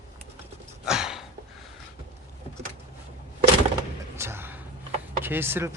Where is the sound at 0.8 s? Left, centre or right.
Centre.